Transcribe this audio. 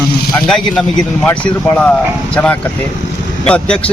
ಹಂಗಾಗಿ ನಮಗೆ ಇದನ್ನ ಮಾಡಿಸಿದ್ರೆ ಭಾಳ ಚೆನ್ನಾಗತ್ತೆ. ಅಧ್ಯಕ್ಷ.